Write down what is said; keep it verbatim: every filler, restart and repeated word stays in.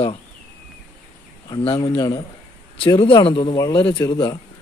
അണ്ണാൻകുഞ്ഞാണ്, ചെറുതാണെന്ന് തോന്നുന്നു, വളരെ ചെറുതാ.